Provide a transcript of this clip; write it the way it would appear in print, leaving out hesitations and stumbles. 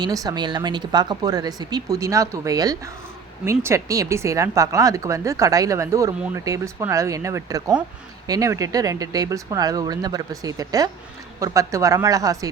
மீனு சமையல். நம்ம இன்றைக்கி பார்க்க போகிற ரெசிபி புதினா துவையல் மின் சட்னி எப்படி செய்யலான்னு பார்க்கலாம். அதுக்கு வந்து கடாயில் வந்து ஒரு 3 டேபிள் ஸ்பூன் அளவு எண்ணெய் விட்டுருக்கோம். எண்ணெய் விட்டுட்டு 2 டேபிள் ஸ்பூன் அளவு உளுந்தம்பருப்பு சேர்த்துட்டு ஒரு 10 வரமிளகா.